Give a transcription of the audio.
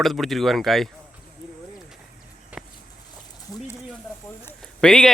போட்டது பிடிச்சிருக்கு பாருங்க காய். பெரிய.